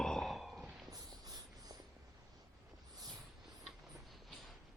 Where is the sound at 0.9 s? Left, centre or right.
Right.